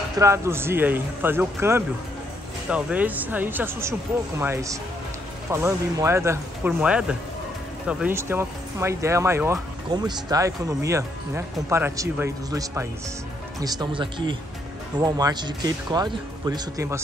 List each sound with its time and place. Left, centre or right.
0.2 s speech: centre